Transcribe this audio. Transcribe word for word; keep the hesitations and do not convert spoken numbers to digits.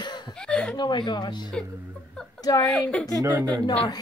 Oh my gosh. No. Don't. No, no, no.